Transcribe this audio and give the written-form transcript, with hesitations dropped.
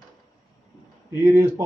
Hier is.